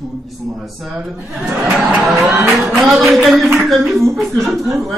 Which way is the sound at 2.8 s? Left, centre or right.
Centre.